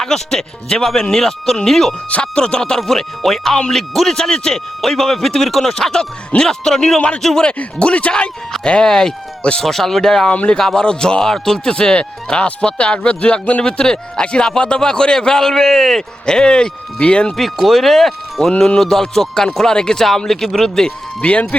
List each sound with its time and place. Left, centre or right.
0.0 s speech: centre
2.2 s speech: left
7.4 s speech: left
10.2 s speech: left
10.6 s speech: centre
11.7 s speech: left
13.7 s speech: centre
16.2 s speech: centre
17.3 s speech: centre
21.2 s speech: left